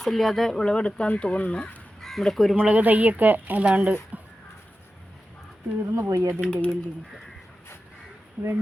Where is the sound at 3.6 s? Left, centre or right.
Right.